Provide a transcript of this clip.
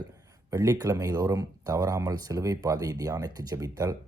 வெள்ளிக்கிழமை தோறும் தவறாமல் சிலுவை பாதை தியானித்து ஜெபித்தல்.